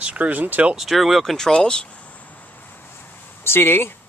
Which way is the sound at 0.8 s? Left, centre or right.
Centre.